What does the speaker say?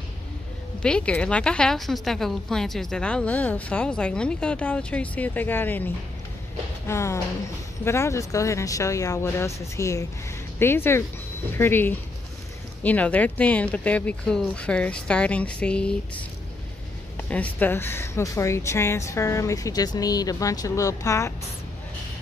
Bigger. Like, I have some stackable planters that I love, so I was like, let me go to Dollar Tree, see if they got any. But I'll just go ahead and show y'all what else is here. These are pretty, you know, they're thin, but they'll be cool for starting seeds and stuff before you transfer them if you just need a bunch of little pots.